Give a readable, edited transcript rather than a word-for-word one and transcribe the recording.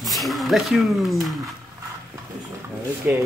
Bless you. Okay.